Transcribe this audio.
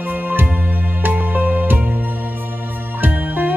(no speech)